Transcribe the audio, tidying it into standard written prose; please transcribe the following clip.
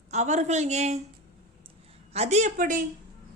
அவர்கள் ஏன்? அது எப்படி?